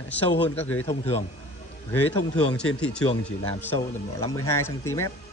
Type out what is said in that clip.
Sâu hơn các ghế thông thường. Ghế thông thường trên thị trường chỉ làm sâu tầm độ 52 cm.